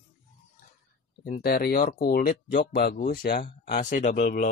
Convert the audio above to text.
Interior kulit jok bagus ya, AC double blower.